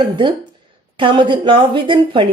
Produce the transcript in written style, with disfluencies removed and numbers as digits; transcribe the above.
தொடர்ந்து தமது நாவிதன் பணி.